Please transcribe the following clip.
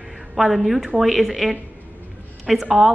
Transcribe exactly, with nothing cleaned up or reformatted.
While the new toy is in, is all